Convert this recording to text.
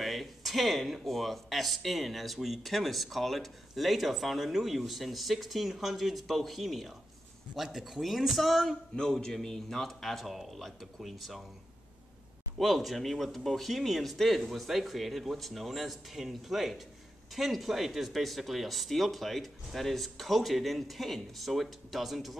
Tin, or SN as we chemists call it, later found a new use in 1600s Bohemia. Like the Queen song? No, Jimmy, not at all like the Queen song. Well, Jimmy, what the Bohemians did was they created what's known as tin plate. Tin plate is basically a steel plate that is coated in tin so it doesn't